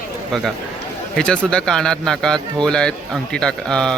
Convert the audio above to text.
बघा, ह्याच्यासुद्धा कानात नाकात होल आहेत, अंगठी टाक.